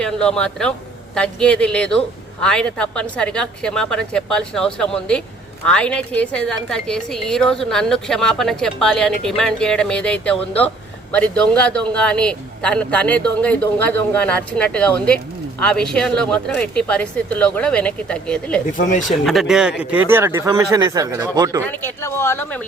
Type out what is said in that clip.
విషయంలో మాత్రం తగ్గేది లేదు. ఆయన తప్పనిసరిగా క్షమాపణ చెప్పాల్సిన అవసరం ఉంది. ఆయన చేసేదంతా చేసి ఈరోజు నన్ను క్షమాపణ చెప్పాలి అని డిమాండ్ చేయడం ఏదైతే ఉందో, మరి దొంగ దొంగ అని తనే దొంగ, ఈ దొంగ దొంగ అని అరిచినట్టుగా ఉంది. ఆ విషయంలో మాత్రం ఎట్టి పరిస్థితుల్లో కూడా వెనక్కి తగ్గేది లేదు. అంటే కేటీఆర్ డిఫమేషన్ వేశారు కదా కోర్టు. దానికి ఎట్లా పోవాలో మేము.